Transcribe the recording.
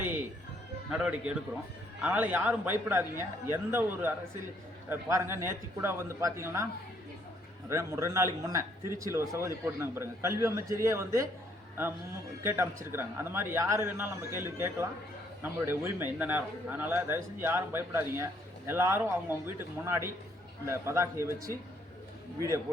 நடவடிக்கை எடுக்கிறோம். அதனால் யாரும் பயப்படாதீங்க. எந்த ஒரு அரசியல் பாருங்கள், நேற்று கூட வந்து பார்த்தீங்கன்னா 2 நாளைக்கு முன்னே திருச்சியில் ஒரு சகோதரி போட்டிருந்தாங்க பாருங்கள், கல்வி அமைச்சரையே வந்து கேட்டு அமைச்சிருக்கிறாங்க. அந்த மாதிரி யார் வேணாலும் நம்ம கேள்வி கேட்கலாம், நம்மளுடைய உரிமை இந்த நேரம். அதனால் தயவு செஞ்சு யாரும் பயப்படாதீங்க. எல்லாரும் அவங்கவுங்க வீட்டுக்கு முன்னாடி இந்த பதாகையை வச்சு வீடியோ.